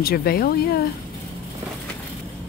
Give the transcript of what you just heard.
Gevalia.